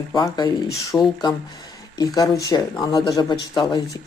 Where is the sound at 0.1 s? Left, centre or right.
Centre.